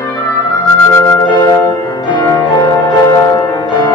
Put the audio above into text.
(no speech)